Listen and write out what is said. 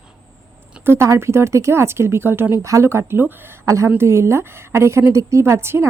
তো তার ভিতর থেকেও আজকের বিকালটা অনেক ভালো কাটলো আলহামদুলিল্লাহ। আর এখানে দেখতেই পাচ্ছেন।